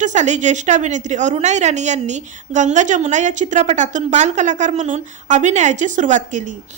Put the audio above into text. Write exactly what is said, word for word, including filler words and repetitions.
साली ज्येष्ठ अभिनेत्री अरुणा इराणी यांनी गंगा जमुना या चित्रपटातून बालकलाकार म्हणून अभिनयाची सुरुवात केली.